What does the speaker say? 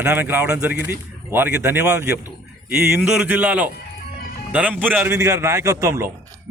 రావడం జరిగింది. వారికి ధన్యవాదాలు చెప్తూ ఈ ఇందూరు జిల్లాలో ధర్మపురి అరవింద్ గారి నాయకత్వంలో.